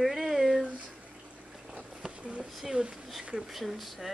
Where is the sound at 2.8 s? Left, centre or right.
Right.